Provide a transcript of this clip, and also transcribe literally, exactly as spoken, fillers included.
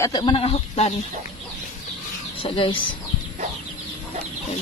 Ato man ang ahoktan. Siya guys.